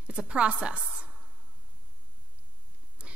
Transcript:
It's a process.